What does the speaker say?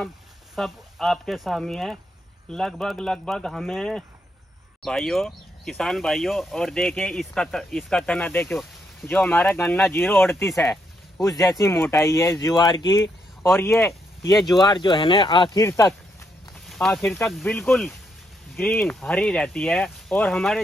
सब आपके सामने है। लगभग हमें भाइयों, किसान भाइयों, और देखे इसका तना देखो, जो हमारा गन्ना 038 है उस जैसी मोटाई है ज्वार की। और ये ज्वार जो है ना आखिर तक बिल्कुल ग्रीन हरी रहती है। और हमारे।